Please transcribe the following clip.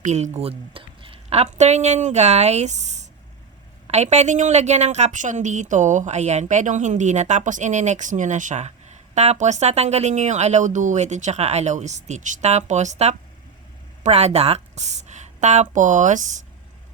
Feel good. After nyan, guys, ay pwede nyong lagyan ng caption dito. Ayan, pwedeng hindi na. Tapos, ine-next nyo na siya. Tapos, tatanggalin nyo yung allow duet at saka allow stitch. Tapos, tap products. Tapos,